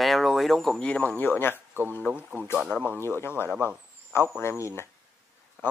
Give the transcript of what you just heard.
Anh em lưu ý đúng cụm di nó bằng nhựa nha, cùng đúng cùng chuẩn nó bằng nhựa chứ không phải nó bằng ốc. Anh em nhìn này.